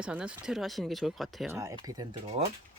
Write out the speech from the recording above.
저는 수태로 하시는 게 좋을 것 같아요. 자, 에피덴드론.